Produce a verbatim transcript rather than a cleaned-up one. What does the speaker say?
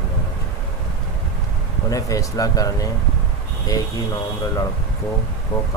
उन्हें फैसला करने है कि नौउम्र लड़कों को।